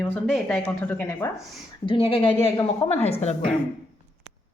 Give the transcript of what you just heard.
শুনিবচোন দেই, তাইৰ কণ্ঠটো কেনেকুৱা। ধুনীয়াকৈ গাই দিয়া, একদম অকণমান হাই স্কেলত গোৱা।